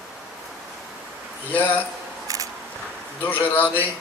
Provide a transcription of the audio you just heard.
Я дуже радий.